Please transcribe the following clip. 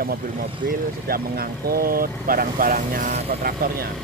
Mobil-mobil sudah mengangkut barang-barangnya kontraktornya.